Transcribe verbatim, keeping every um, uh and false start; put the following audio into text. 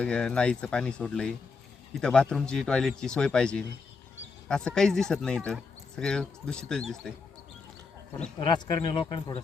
नाईचं पाणी सोडलंय. इथं बाथरूमची, टॉयलेटची सोय पाहिजे. असं काहीच दिसत नाही इथं, सगळं दूषितच दिसतंय. थोडं राजकारणी लोकांनी थोडं.